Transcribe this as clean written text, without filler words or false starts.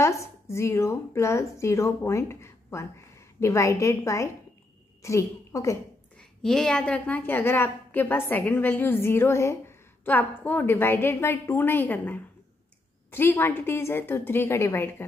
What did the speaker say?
Plus 0 plus 0.1 divided by 3। Okay, ये याद रखना कि अगर आपके पास सेकंड वैल्यू 0 है तो आपको डिवाइडेड बाय 2 नहीं करना है, 3 क्वांटिटीज है तो 3 का डिवाइड करना।